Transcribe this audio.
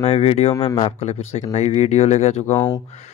नए वीडियो में। मैं आपके लिए फिर से एक नई वीडियो लेकर आ चुका हूँ।